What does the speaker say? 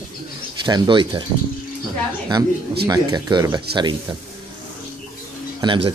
Stendojter. Nem? Azt meg kell körbe, szerintem. A Nemzeti.